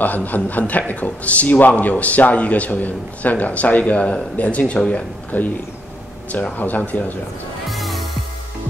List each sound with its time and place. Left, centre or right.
0.0 s a man's voice: left; by 5.0 s centre
5.3 s a man's voice: left
6.5 s a man's voice: left
7.7 s music: centre